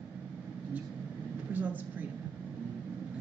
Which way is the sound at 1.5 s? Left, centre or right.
Right.